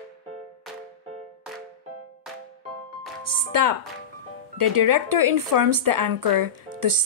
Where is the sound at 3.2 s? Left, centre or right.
Right.